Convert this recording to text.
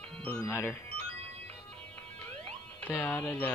Doesn't matter. Da da da.